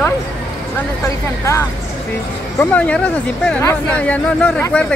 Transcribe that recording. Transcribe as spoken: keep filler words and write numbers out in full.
¿Dónde estoy sentada? Sí. ¿Cómo, doña Rosa? Sin pena, no, no, ya no, no recuerde.